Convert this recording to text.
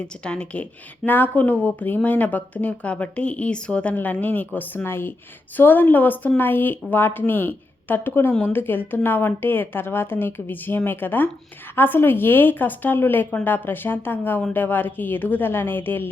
అందించటానికి. నాకు నువ్వు ప్రియమైన భక్తునివి కాబట్టి ఈ శోధనలన్నీ నీకు వస్తున్నాయి. శోధనలు వస్తున్నాయి, వాటిని తట్టుకుని ముందుకు వెళ్తున్నావంటే తర్వాత నీకు విజయమే కదా. అసలు ఏ కష్టాలు లేకుండా ప్రశాంతంగా ఉండేవారికి ఎదుగుదల అనేదే.